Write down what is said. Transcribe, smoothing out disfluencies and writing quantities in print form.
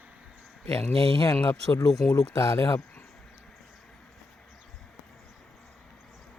แปลงใหญ่แห้งครับสุดลูกหูลูกตาเลยครับ